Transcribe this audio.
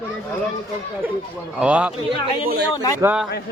હવે.